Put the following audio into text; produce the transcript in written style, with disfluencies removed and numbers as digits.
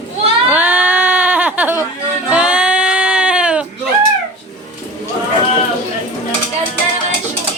Wow! Wow! Ganda naman ang shoe.